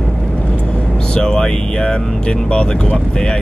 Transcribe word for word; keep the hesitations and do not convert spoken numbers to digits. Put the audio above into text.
So I um, didn't bother go up there.